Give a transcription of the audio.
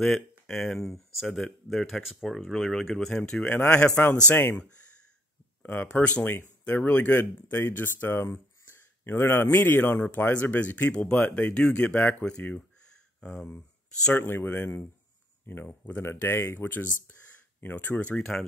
It and said that their tech support was really, really good with him too. And I have found the same personally. They're really good. They just, they're not immediate on replies. They're busy people, but they do get back with you, certainly within a day, which is, 2 or 3 times.